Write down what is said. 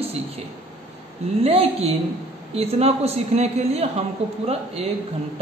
सीखे, लेकिन इतना को सीखने के लिए हमको पूरा 1 घंटा।